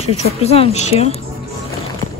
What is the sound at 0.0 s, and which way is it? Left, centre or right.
Speech, left.